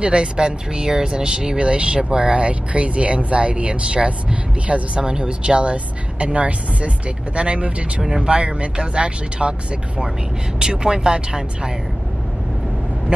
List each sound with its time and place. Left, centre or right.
0.0 s speech: right
8.0 s speech: centre
8.3 s speech: right